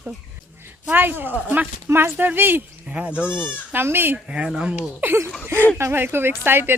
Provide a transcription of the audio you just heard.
ভাই, মাছ ধরবি? হ্যাঁ, ধরবো। নামবি? হ্যাঁ, নামবো। আর ভাই খুব এক্সাইটেড।